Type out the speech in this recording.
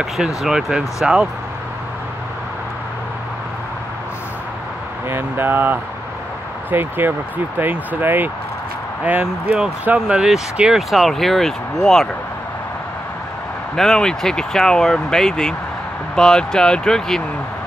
Directions north and south. And taking care of a few things today. And, you know, something that is scarce out here is water. Not only take a shower and bathing, but drinking.